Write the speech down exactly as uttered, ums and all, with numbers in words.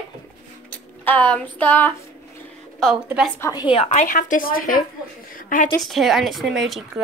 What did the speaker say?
Um, stuff. Oh, the best part here. I have this too. I have this too, and it's an emoji glove.